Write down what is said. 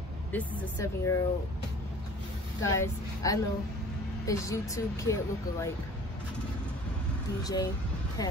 This is a 7-year-old. Guys, I know his YouTube kid look-alike. DJ.